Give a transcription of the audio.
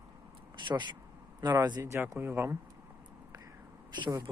Що ж, наразі дякую вам, що ви були.